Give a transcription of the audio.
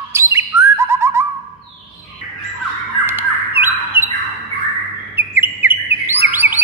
(no speech)